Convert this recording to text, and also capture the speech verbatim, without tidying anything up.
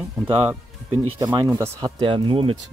Und da bin ich der Meinung, das hat der nur mit